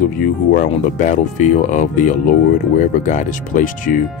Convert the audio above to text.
Of you who are on the battlefield of the Lord, wherever God has placed you.